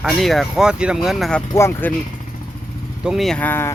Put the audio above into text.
อันนี้ก็คอสีน้ำเงินนะครับ กว้างขึ้น ตรงนี้